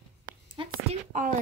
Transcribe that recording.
Let's do all of